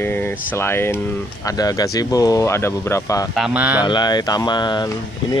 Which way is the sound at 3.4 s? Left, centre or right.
Centre.